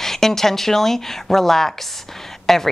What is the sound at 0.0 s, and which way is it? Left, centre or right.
A woman's voice, centre.